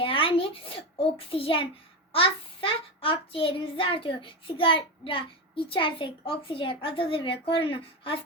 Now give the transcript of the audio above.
Yani oksijen azsa akciğerimizde artıyor. Sigara içersek oksijen azalır ve korona.